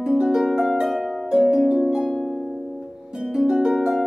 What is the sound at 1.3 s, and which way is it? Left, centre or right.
Harp, centre.